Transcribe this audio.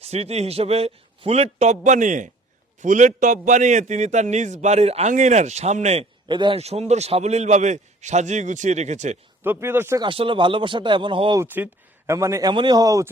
স্মৃতি হিসেবে ফুলের টব বানিয়ে তিনি তার নিজ বাড়ির আঙিনার সামনে এই দেখেন সুন্দর সাবলীলভাবে সাজিয়ে গুছিয়ে রেখেছে। তো প্রিয় দর্শক, আসলে ভালোবাসাটা এমন হওয়া উচিত, মানে এমনই হওয়া উচিত।